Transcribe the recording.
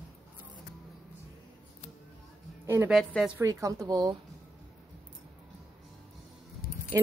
In a bed that's pretty comfortable. In